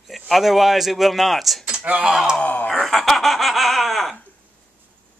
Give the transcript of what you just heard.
Otherwise, it will not. Oh.